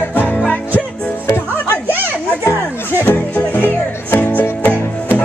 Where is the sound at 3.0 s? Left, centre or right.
Left.